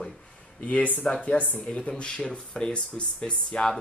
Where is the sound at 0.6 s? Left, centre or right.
Left.